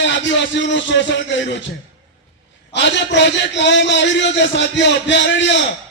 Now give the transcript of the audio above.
આદિવાસીઓનું શોષણ કર્યું છે. આજે પ્રોજેક્ટ લાવવામાં આવી રહ્યો છે સાથીઓ, અભયારણ્ય.